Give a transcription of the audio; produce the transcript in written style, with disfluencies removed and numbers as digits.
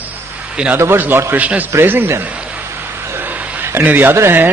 In other words, Lord Krishna is praising them. And on the other hand,